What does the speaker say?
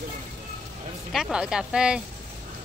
Các loại cà phê.